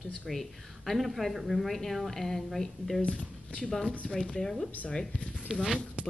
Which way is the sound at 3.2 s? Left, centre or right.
Left.